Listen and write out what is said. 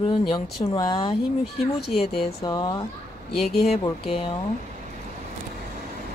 오늘은 영춘화 희무지에 대해서 얘기해 볼게요.